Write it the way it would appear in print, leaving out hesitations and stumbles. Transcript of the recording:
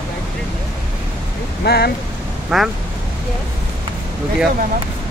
Ma'am. Ma'am. Yes. Look here.